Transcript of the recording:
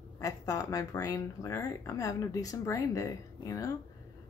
I thought my brain was like, all right, I'm having a decent brain day, you know?